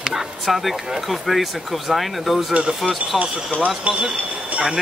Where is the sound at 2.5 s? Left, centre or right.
Right.